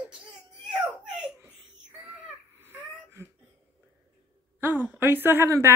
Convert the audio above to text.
Can you wake me up? Oh, are you still having bad